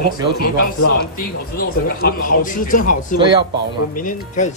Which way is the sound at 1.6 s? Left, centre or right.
Left.